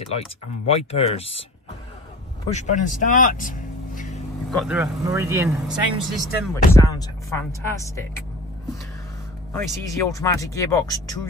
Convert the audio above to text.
Lights and wipers. Push button start. You've got the Meridian sound system, which sounds fantastic. Nice easy automatic gearbox to